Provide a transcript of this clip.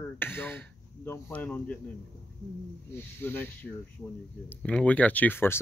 Don't plan on getting anything. It's the next year's when you get it. Well, we got you for